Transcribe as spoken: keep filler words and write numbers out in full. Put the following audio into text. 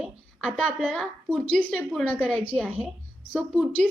आता आपल्याला पुढची स्टेप पूर्ण करायची आहे. सो पुढची.